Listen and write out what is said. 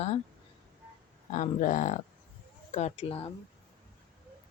আমরা কাটলাম।